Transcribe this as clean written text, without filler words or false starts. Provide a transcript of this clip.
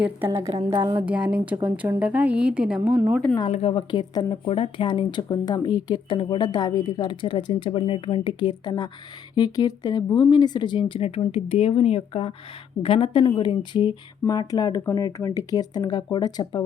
కీర్తనల గ్రంథాలను ధ్యానించుకొంచుండగా ఈ దినము 104వ కీర్తనను కూడా ధ్యానించుకుందాం. ఈ కీర్తన కూడా దావీదు గారిచే రచించబడినటువంటి కీర్తన. ఈ కీర్తన భూమిని సృజించినటువంటి దేవుని యొక్క ఘనతను గురించి మాట్లాడుకునేటువంటి కీర్తనగా కూడా చెప్పవచ్చు.